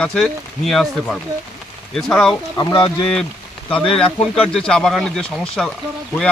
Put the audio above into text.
কাছে নিয়ে আসতে পারবো। এছাড়াও আমরা যে তাদের এখনকার যে চা বাগানের যে সমস্যা হয়ে